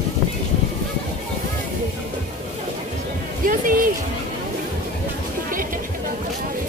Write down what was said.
Yo sí.